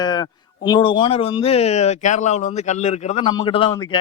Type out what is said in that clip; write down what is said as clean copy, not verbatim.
உங்களோட ஓனர் வந்து கேரளாவில் வந்து கல் இருக்கிறத நம்மக்கிட்ட தான் வந்து.